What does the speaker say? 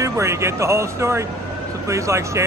Where you get the whole story. So please like, share.